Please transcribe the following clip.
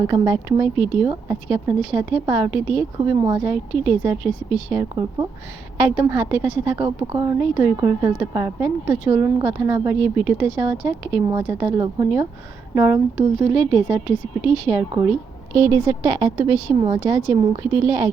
Welcome back to my video. আজকে আপনাদের সাথে পাউরুটি দিয়ে খুবই মজার একটি dessert recipe share করব। একদম হাতের কাছে থাকা উপকরণেই তৈরি করে ফেলতে পারবেন। তো চলুন কথা না বাড়িয়ে ভিডিওতে যাওয়া যাক। এই মজাদার লোভনীয় নরম তুলতুলে ডেজার্ট রেসিপিটি শেয়ার করি। এই ডেজার্টটা এত বেশি মজা যে মুখে দিলে।